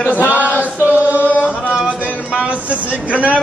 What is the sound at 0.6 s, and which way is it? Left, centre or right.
Chant, right.